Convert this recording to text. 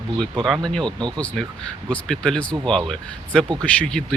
Були поранені, одного з них госпіталізували. Це поки що єдине.